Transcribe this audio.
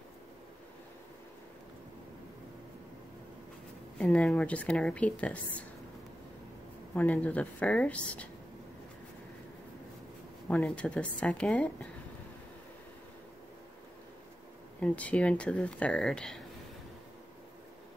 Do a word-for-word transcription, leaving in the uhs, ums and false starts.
And then we're just gonna repeat this. One into the first, one into the second, and two into the third.